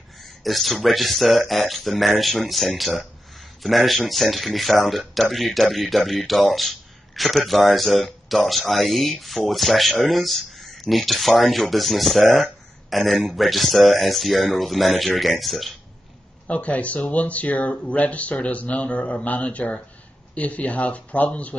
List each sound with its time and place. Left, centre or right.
0.2 s speech: centre
16.4 s speech: left